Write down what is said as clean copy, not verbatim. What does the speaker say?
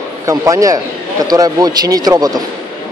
Компания, которая будет чинить роботов.